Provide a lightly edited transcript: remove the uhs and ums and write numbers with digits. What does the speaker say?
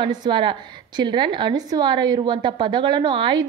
ಅನುಸ್ವಾರ. ಚಿಲ್ಡ್ರನ್, ಅನುಸ್ವಾರ ಇರುವಂಥ ಪದಗಳನ್ನು ಆಯ್ದು.